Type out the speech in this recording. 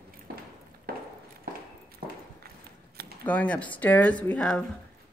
Going upstairs, we have